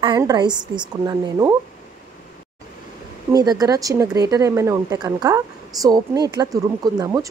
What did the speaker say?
And rice తీసుకున్నాను నేను. మీ దగ్గర చిన్న గ్రేటర్ ఏమైనా ఉంటే కనుక సోప్ని ఇట్లా తురుముకుందాము.